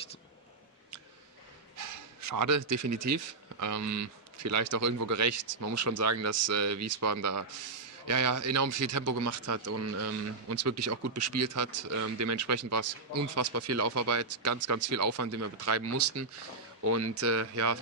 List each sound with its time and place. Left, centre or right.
1.8 s speech: right